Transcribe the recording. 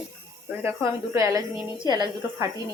তো দেখো আমি দুটো এলাচ নিয়ে নিয়েছি, এলাচ দুটো ফাটিয়ে।